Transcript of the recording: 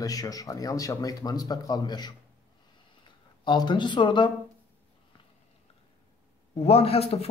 Hani yanlış yapma ihtimaliniz pek kalmıyor. Altıncı soruda one has to.